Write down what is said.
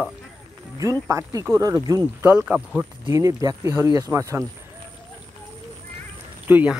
जुन पार्टीको र जुन दलका भोट दिने व्यक्तिहरू यसमा छन्, त्यो यहाँ।